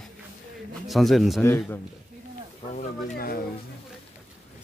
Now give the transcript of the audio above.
सन्चै हुनुहुन्छ नि? एकदम।